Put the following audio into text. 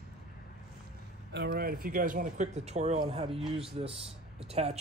All right, if you guys want a quick tutorial on how to use this attachment.